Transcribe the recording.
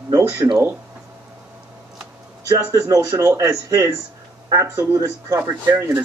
Notional, just as notional as his absolutist propertarianism.